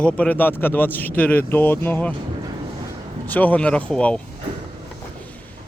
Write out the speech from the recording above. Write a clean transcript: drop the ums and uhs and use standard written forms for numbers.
Передатка 24 до 1. Цього не рахував.